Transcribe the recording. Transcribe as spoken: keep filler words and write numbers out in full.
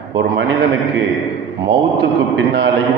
ஒரு மனிதனுக்கு மௌத்துக்கு பின்னாலேயும்.